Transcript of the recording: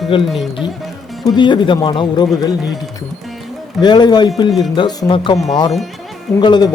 நீங்கி புதிய விதமான உறவுகள் நீடிக்கும். வேலைவாய்ப்பில் இருந்த சுணக்கம் மாறும். உங்களது.